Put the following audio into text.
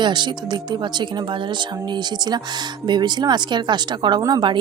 আসি। তো দেখতেই পাচ্ছ এখানে বাজারের সামনে এসেছিলাম, ভেবেছিলাম আজকে আর কাজটা করাবো না, বাড়ি।